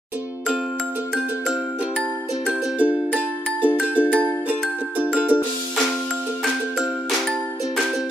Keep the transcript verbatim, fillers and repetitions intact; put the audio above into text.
(no speech)